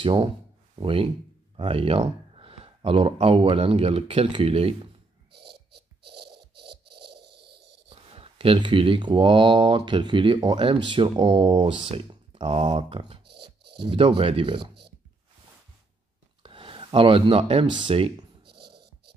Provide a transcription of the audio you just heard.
Oui، ها هي. Alors اولا قال لك calculer quoi؟ Calculer OM sur OC. هاكاك نبداو بهادي بعدا. Alors عندنا MC.